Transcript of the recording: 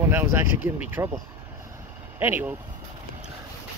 One that was actually giving me trouble. Anyway.